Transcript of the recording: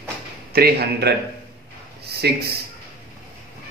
306.